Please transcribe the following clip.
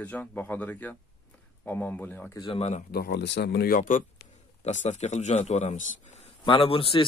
Akajon, Bahodir aka, omon bo'ling. Akajon, mana xudo xohlasa buni yopib, dastavka qilib jo'natib yuboramiz. Mana bunisi.